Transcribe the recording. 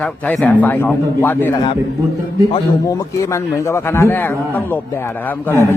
ใช้แสงไฟของวัดนี่แหละครับ เป็นบุญสักนิด เพราะอยู่มุมเมื่อกี้มันเหมือนกับว่าคณะแรกต้องหลบแดดนะครับมันก็เลยไป